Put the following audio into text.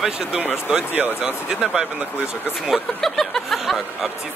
Вообще думаю, что делать. Он сидит на папиных лыжах и смотрит на меня. Так, а птица.